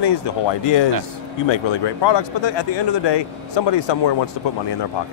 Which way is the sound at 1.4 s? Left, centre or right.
Left.